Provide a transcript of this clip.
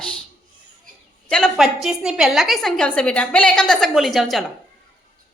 ચલો, 25ની પહેલા કઈ સંખ્યા આવશે બેટા? પેલા એકમ દશક બોલી જાઓ, ચલો.